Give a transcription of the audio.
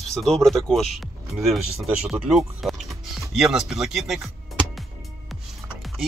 Все добре також, не дивлячись на те, що тут люк. Є в нас підлокітник.